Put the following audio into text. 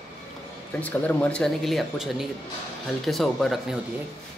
Friends, colour मर्ज करने के लिए आपको छन्नी हल्के सा ऊपर रखनी होती है।